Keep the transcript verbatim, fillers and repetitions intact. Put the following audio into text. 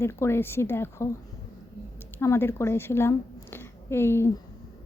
করেছি দেখো, আমাদের করেছিলাম এই।